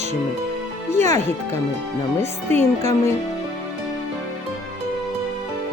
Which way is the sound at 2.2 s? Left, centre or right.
Right.